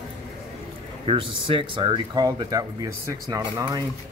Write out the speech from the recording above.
Here's a 6. I already called that that would be a 6, not a 9.